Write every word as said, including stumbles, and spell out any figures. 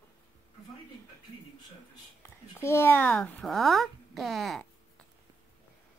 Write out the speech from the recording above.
Providing a cleaning service is Here, pocket.